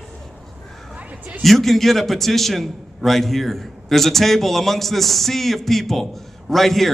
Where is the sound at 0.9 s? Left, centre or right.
Right.